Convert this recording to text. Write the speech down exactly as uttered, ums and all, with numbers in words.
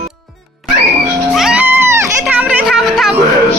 ए थांब रे, थांब थांब.